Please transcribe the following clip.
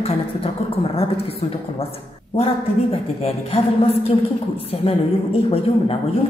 قناة، نترك لكم الرابط في صندوق الوصف. ورطبي بعد ذلك. هذا الماسك يمكنكم استعماله يوم إيه ويوم لا، ويمكن.